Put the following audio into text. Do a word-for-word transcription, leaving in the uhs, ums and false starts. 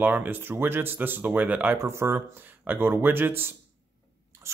Alarm is through widgets. This is the way that I prefer. I go to widgets,